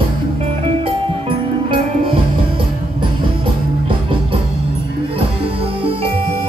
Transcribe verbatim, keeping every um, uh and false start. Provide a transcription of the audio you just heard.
(no speech)